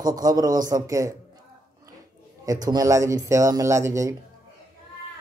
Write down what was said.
खबर वो सबके एथू में लाग जाई, सेवा में लाग जाई।